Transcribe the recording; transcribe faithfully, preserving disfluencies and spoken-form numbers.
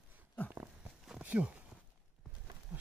Все.